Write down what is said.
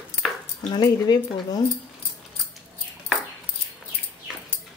அதனால் இதுவே போதும்.